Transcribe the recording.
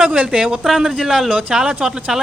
వెళ్తే ఉత్తరాంధ్ర జిల్లాల్లో చాలా చోట్ల చల్ల